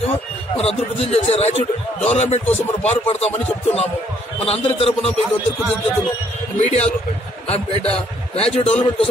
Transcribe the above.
మన అందరూ కృతజ్ఞతలు చేసే రాయచోటి డెవలప్మెంట్ కోసం మనం పాటుపడతామని చెప్తున్నాము. మన అందరి తరపున మీకు అందరు కృతజ్ఞతలు. మీడియా రాయచోటి డెవలప్మెంట్ కోసం.